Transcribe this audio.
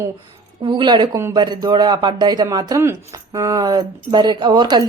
ఊగులాడే కొమ్ము బర్రె దూడ పడ్డ అయితే మాత్రం బర్రె ఊరకలు.